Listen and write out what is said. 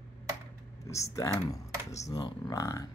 This demo does not run.